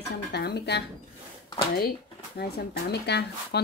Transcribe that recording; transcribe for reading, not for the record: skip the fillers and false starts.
280k. Đấy, 280k. Con.